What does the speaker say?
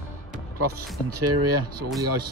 Cloth interior, so all the